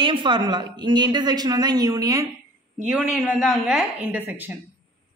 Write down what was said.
Same formula. இங்கே intersection வந்தால் இங்கே யூனியன், யூனியன் வந்து அங்கே இன்டர்செக்ஷன்.